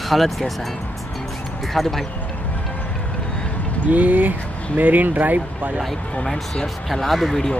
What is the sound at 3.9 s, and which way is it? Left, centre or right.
Speech, right.